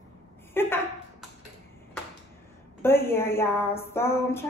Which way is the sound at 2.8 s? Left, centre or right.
Centre.